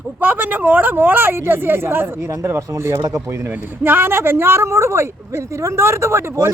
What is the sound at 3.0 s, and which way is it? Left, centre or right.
Speech, right.